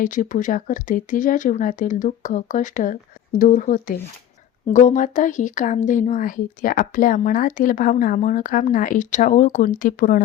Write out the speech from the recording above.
गायीची पूजा करते तिच्या जीवनातील दुःख कष्ट दूर होते. गोमाता ही कामधेनू आहे. ती आपल्या मनातील भावना, मनोकामना, इच्छा ओळखून ती पूर्ण.